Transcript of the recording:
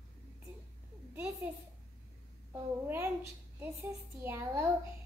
This is orange. This is yellow.